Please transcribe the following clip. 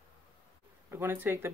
We're going to take the